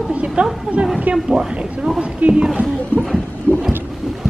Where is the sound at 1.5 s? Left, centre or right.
Right.